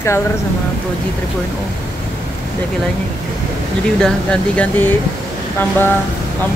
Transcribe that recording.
Color sama Proji 3.0 Devilanya hijau. Jadi udah ganti-ganti tambah lampu.